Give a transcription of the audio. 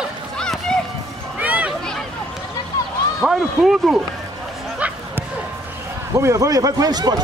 Vai no fundo! Vamos, vamos, vai com ele, Spot.